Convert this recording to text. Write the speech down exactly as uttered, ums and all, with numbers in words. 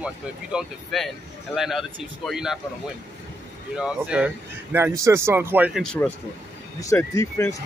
But if you don't defend and let the other team score, you're not gonna win. You know what I'm Okay. saying? Now, you said something quite interesting. You said defense.